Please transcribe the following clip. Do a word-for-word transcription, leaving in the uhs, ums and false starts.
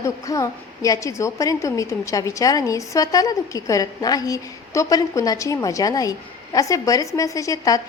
दुःख याची जोपर्यंत तुम्ही तुमच्या विचारांनी स्वतःला दुःखी करत नाही, तोपर्यंत कुणाचीही मजा नाही. असे बरेच मेसेज येतात.